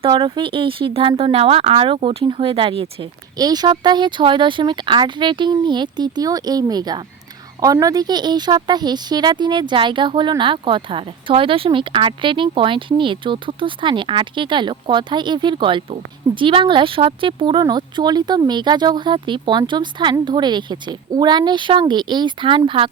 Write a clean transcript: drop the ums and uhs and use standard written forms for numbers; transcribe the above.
তরফে এই সিদ্ধান্ত নেওয়া আরও কঠিন হয়ে দাঁড়িয়েছে। এই সপ্তাহে 6.8 রেটিং নিয়ে তৃতীয় এই মেগা। অন্যদিকে এই সপ্তাহে সেরা তিনের জায়গা হলো না কথার। 6.8 রেটিং পয়েন্ট নিয়ে চতুর্থ স্থানে আটকে গেল কথায় এভির গল্প। জি বাংলার সবচেয়ে পুরনো চলিত মেগা জগদ্ধাত্রী পঞ্চম স্থান ধরে রেখেছে। উড়ানের সঙ্গে এই স্থান ভাগ।